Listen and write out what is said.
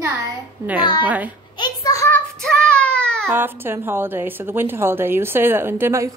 No. No, why? It's the half term! Half term holiday, so the winter holiday. You say that in Denmark you